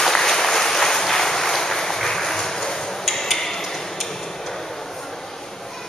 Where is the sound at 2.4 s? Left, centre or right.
Centre.